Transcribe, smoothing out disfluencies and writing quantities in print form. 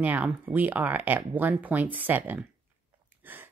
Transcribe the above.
Now we are at 1.7.